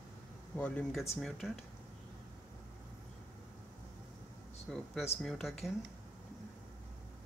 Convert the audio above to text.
Volume gets muted. So press mute again.